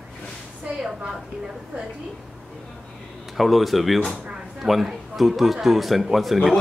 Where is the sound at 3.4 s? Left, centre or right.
Centre.